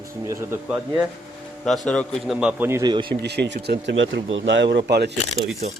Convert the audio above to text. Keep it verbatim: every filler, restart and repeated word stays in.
Już mierzę dokładnie. Na szerokość no, ma poniżej osiemdziesięciu centymetrów, bo na europalecie stoi to.